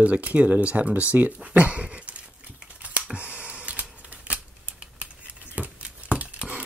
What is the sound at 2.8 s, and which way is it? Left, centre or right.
Computer keyboard, right.